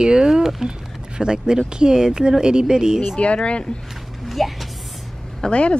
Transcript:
Cute. For like little kids, little itty bitties. Need deodorant? Yes. Alayah.